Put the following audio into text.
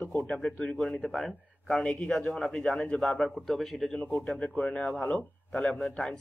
Code template তৈরি করে নিতে পারেন, কারণ একই কাজ যখন আপনি জানেন যে বারবার করতে হবে সেটার জন্য কোড টেমপ্লেট করে নেওয়া ভালো, তাহলে আপনার টাইম।